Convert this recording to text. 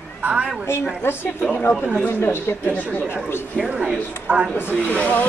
I was Hey, let's see if we can open the window to get better pictures. Precarious part of the.